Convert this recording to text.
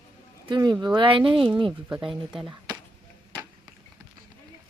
तुम्ही बी बघाय नाही, मी बी बघाय नाही त्याला.